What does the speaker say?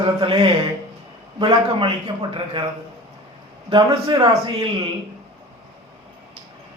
சாஸ்திரத்திலே விளக்கம் அளிக்கப்பட்டிருக்கிறது. தனுசு ராசியில்.